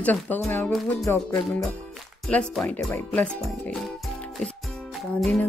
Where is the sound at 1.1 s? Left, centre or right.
Left.